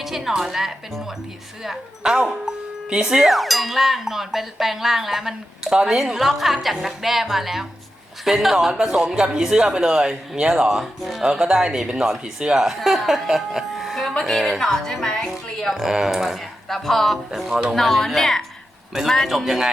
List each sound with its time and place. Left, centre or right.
0.0 s speech: centre
3.2 s speech: centre
14.1 s a woman's voice: centre
14.4 s speech: centre
14.7 s a woman's voice: centre
15.7 s speech: centre
17.3 s speech: centre
17.7 s speech: centre